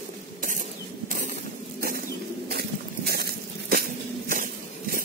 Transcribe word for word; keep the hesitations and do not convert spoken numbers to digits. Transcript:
(no speech)